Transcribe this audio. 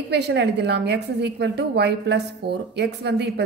Equation எழுதிடலாம். X is equal to y plus 4. X வந்து இப்போ